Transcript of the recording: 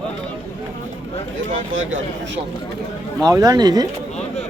Yem almaya geldim. Kuş aldım. Maviler neydi?